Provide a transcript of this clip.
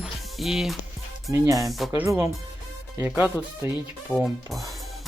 І міняємо. Покажу вам, яка тут стоїть помпа.